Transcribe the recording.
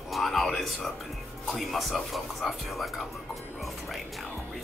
Line all this up and clean myself up because I feel like I look rough right now.